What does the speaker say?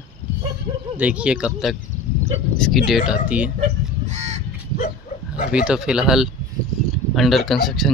देखिए कब तक इसकी डेट आती है। अभी तो फ़िलहाल अंडर कंस्ट्रक्शन।